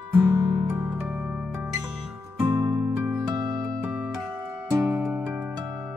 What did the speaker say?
(no speech)